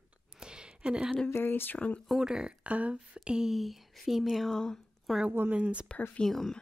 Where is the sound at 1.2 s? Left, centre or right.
Left.